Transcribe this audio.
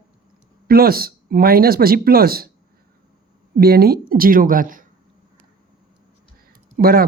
Plus minus પછી plus બેની zero ઘાત બરાબર.